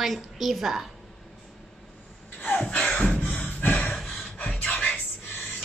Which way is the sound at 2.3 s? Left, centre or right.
Left.